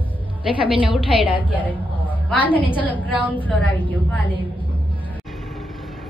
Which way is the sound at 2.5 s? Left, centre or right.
Centre.